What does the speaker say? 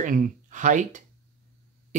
Height.